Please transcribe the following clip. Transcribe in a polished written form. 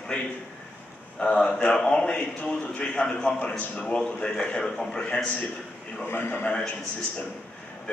Complete. There are only 200 to 300 companies in the world today that have a comprehensive environmental management system.